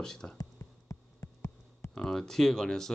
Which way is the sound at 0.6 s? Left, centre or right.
Left.